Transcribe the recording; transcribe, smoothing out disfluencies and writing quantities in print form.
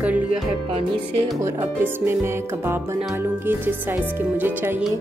कर लिया है पानी से और अब इसमें मैं कबाब बना लूँगी जिस साइज़ के मुझे चाहिए।